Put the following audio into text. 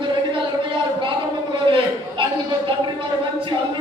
2026 ప్రారంభంలోనే అదిగో తండ్రి వారు మంచి అల్లుడు.